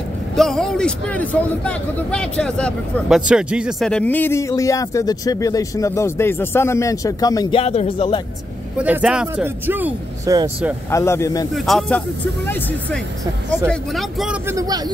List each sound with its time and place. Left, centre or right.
0.4 s speech: centre
7.6 s speech: left
8.7 s speech: centre
10.9 s speech: centre
11.5 s speech: centre
13.7 s speech: centre
14.5 s speech: centre